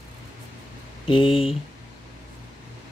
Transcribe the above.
A.